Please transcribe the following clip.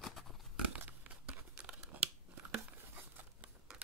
(no speech)